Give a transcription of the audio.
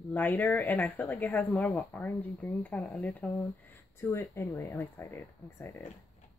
Lighter, and I feel like it has more of an orangey green kind of undertone to it. Anyway, I'm excited. I'm excited.